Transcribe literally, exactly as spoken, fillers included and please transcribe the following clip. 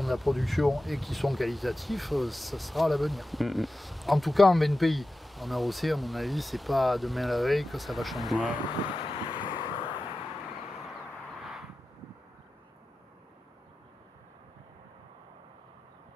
De la production et qui sont qualitatifs, ça sera l'avenir. Mm-hmm. En tout cas, en vin de pays. En A O C, à mon avis, c'est pas demain la veille que ça va changer. Ouais.